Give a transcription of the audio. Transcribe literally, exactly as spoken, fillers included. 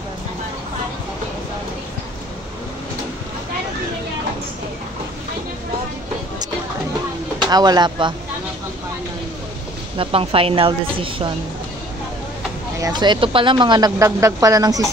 Ah, wala pa. Wala pang final decision. Ayan. So, ito pala, mga nagdagdag pala ng C C.